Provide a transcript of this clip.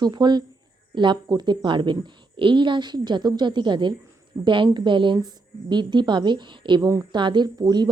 সুফল লাভ করতে পারবেন। এই রাশির জাতক জাতিকাদের ব্যাংক ব্যালেন্স বৃদ্ধি পাবে এবং তাদের পরিবার।